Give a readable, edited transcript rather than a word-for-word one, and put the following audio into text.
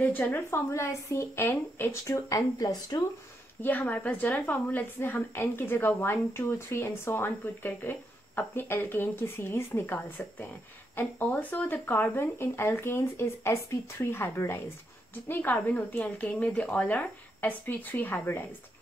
The general formula is CnH2n+2। ये हमारे पास general formula जिसमें हम n की जगह 1, 2, 3 and so on put करके अपनी एल्केन की सीरीज निकाल सकते हैं। And also the carbon in alkanes is sp3 hybridized. जितनी कार्बन होती है एल्केन में they all are sp3 hybridized.